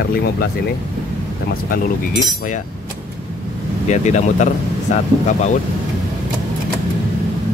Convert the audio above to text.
R15 ini. Kita masukkan dulu gigi supaya dia tidak muter saat buka baut.